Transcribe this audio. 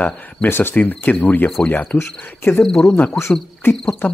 Μέσα στην καινούρια φωλιά τους και δεν μπορούν να ακούσουν τίποτα.